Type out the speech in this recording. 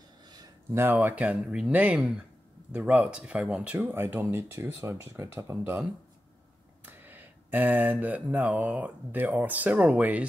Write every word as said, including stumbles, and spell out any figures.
Now I can rename the route if I want to. I don't need to, so I'm just gonna tap on done. And now there are several ways.